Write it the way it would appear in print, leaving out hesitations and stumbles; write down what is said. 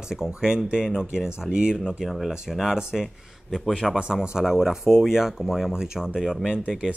Con gente, no quieren salir, no quieren relacionarse. Después ya pasamos a la agorafobia, como habíamos dicho anteriormente, que es